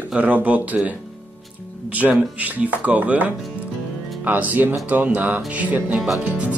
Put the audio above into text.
Roboty dżem śliwkowy, a zjemy to na świetnej bagietce.